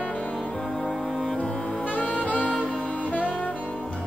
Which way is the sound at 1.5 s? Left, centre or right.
Left.